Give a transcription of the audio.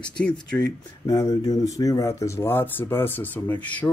16th Street. Now they're doing this new route. There's lots of buses, so make sure.